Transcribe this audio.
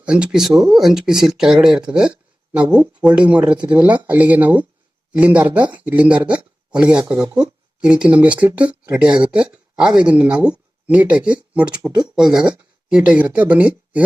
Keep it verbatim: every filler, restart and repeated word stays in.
ಹಂಚ್ piece ಹಂಚ್ piece ಇಲ್ಲಿ ಕೆಳಗಡೆ ಇರ್ತದೆ. ನಾವು ಫೋಲ್ಡಿಂಗ್ ಮಾಡಿರ್ತೀವಲ್ಲ, ಅಲ್ಲಿಗೆ ನಾವು ಇಲ್ಲಿಂದ ಅರ್ಧ, ಇಲ್ಲಿಂದ ಅರ್ಧ ಹೊಲಿಗೆ ಹಾಕೋಬೇಕು. ಈ ರೀತಿ ನಮಗೆ ಸ್ಲಿಟ್ ರೆಡಿ ಆಗುತ್ತೆ. ಆಗ ಇದನ್ನು ನಾವು ನೀಟಾಗಿ ಮಡಚ್ಬಿಟ್ಟು ಹೊಲಿದಾಗ ನೀಟಾಗಿರುತ್ತೆ. ಬನ್ನಿ ಈಗ.